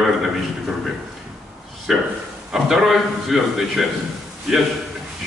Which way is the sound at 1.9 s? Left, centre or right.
Centre.